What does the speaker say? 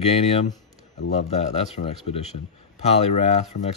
Meganium, I love that. That's from Expedition. Poliwrath from